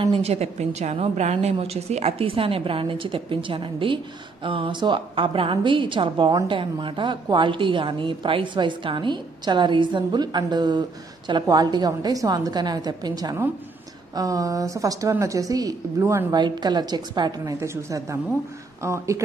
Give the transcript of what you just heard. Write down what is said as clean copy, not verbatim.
నుంచే తెప్పించాను. Brand name వచ్చేసి అతీసా అనే బ్రాండ్ నుంచి తెప్పించానండి. సో ఆ బ్రాండ్వి చాలా బాగుంటాయి అన్నమాట. క్వాలిటీ కానీ ప్రైస్ వైజ్ కానీ చాలా రీజనబుల్ అండ్ చాలా క్వాలిటీగా ఉంటాయి. సో అందుకని అవి తెప్పించాను. So first one వచ్చేసి blue and white colour checks pattern అయితే చూసేద్దాము. ఇక్కడ.